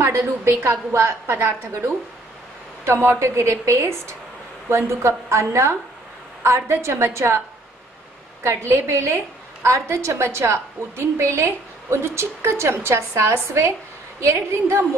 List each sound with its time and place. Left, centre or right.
0.0 s a woman's voice: right
2.8 s a woman's voice: right
8.5 s a woman's voice: right
8.8 s a woman's voice: right